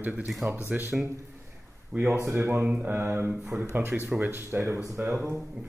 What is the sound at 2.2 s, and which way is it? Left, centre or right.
Speech, right.